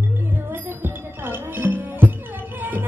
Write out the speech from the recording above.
ไม่รู้ว่าเจ้าคุณลุงจะตอบว่ายังไง